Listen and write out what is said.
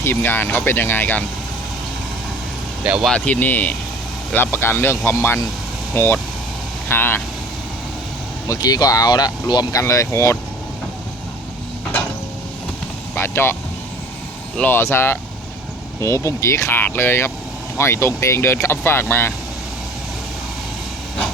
ทีมงานเขาเป็นยังไงกัน แต่ว่าที่นี่ รับประกันเรื่องความมันโหด ฮา เมื่อกี้ก็เอาละรวมกันเลยโหด ป่าเจาะ ล่อซะ หูปุ้งกีขาดเลยครับ ห้อยตรงเตงเดินข้ามฟากมา